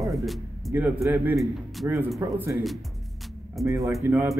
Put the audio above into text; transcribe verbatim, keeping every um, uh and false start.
Hard to get up to that many grams of protein. I mean, like, you know, I've